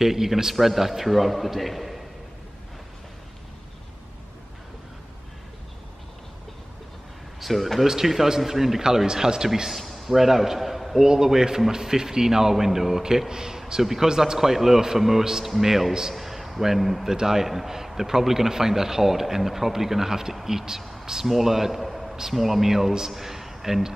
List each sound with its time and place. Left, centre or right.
0.0 s a man's voice: centre
7.3 s a sound: centre
7.8 s speech: centre
8.8 s a man's voice: right
9.7 s a man's voice: centre
11.0 s a man's voice: centre
13.3 s a man's voice: right; by 17.1 s centre
17.1 s speech: centre
21.0 s a sound: centre
21.3 s a man's voice: centre